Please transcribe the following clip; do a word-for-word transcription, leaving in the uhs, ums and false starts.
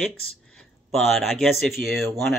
But I guess if you want to.